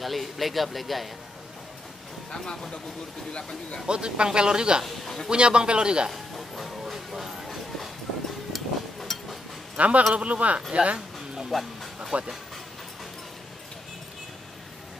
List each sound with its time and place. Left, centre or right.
0.0 s speech: centre
2.3 s a man's voice: centre
3.8 s speech: right
4.8 s a man's voice: centre
5.3 s speech: right
6.1 s music: centre
6.8 s a sound: centre
8.5 s a sound: centre
9.8 s speech: right
11.5 s a man's voice: centre
12.1 s speech: right